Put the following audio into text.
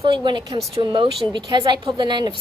When it comes to emotion, because I pulled the Nine of